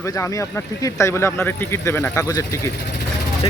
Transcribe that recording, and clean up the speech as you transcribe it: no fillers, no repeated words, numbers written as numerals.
যে আমি আপনার টিকিট, তাই বলে আপনার টিকিট দেবে না, কাগজের টিকিট।